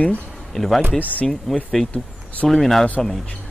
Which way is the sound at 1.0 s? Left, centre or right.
Left.